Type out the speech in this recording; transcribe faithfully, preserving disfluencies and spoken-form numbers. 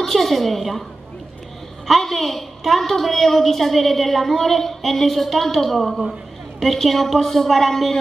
Sia severa. Ahimè, tanto credevo di sapere dell'amore e ne so tanto poco, perché non posso fare a meno.